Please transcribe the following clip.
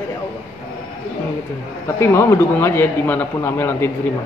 Dari Allah. Oh, gitu. Tapi mama mendukung aja ya dimanapun Amel nanti diterima.